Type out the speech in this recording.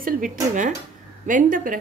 Whistle விட்டுருவேன். வெந்த பிறகு.